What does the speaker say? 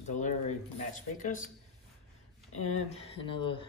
The Literary Matchmakers, and another